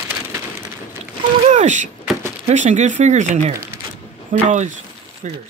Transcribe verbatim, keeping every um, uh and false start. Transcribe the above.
Oh my gosh! There's some good figures in here. Look at all these figures.